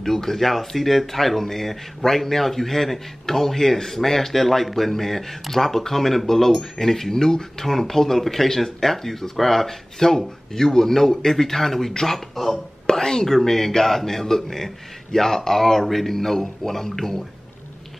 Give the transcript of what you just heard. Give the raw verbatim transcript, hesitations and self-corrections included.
Do, cause y'all see that title, man. Right now, if you haven't, go ahead and smash that like button, man. Drop a comment below, and if you're new, turn on post notifications after you subscribe so you will know every time that we drop a banger, man. Guys, man, look, man, y'all already know what I'm doing.